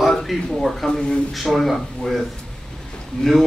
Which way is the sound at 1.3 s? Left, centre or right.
Centre.